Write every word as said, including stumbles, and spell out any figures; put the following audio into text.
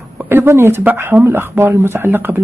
وأيضا يتبعهم الأخبار المتعلقة.